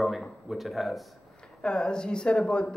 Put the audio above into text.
Growing, which it has. As he said about